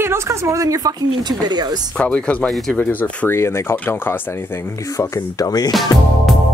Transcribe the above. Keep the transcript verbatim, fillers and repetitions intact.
Candles cost more than your fucking YouTube videos. Probably because my YouTube videos are free and they don't cost anything, you fucking dummy.